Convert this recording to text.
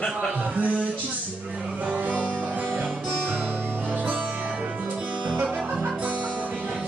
I heard you say.